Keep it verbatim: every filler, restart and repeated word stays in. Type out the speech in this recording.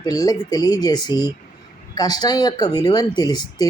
పిల్లలకి తెలియజేసి కష్టం యొక్క విలువను తెలిసి.